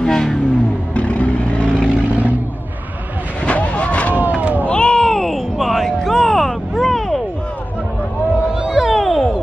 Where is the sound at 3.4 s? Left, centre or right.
Left.